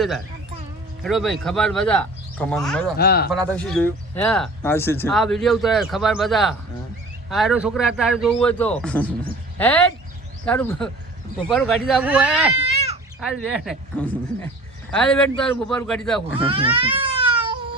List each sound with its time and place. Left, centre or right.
1.0 s speech: centre
3.0 s speech: left
3.3 s speech: centre
16.2 s a sound: centre